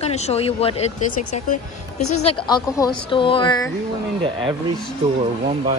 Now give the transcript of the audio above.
Gonna show you what it is exactly. This is like alcohol store. We went into every store one by